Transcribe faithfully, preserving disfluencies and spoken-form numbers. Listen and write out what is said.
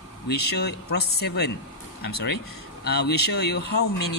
We show process seven. I'm sorry. Uh, we show you how many.